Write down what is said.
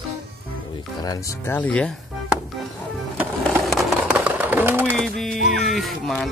Wih, keren sekali ya. Wih, mantap.